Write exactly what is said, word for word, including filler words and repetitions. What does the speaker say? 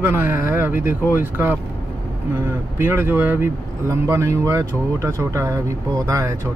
बनाया है। अभी देखो इसका पेड़ जो है अभी लंबा नहीं हुआ है, छोटा छोटा है, अभी पौधा है छोटा।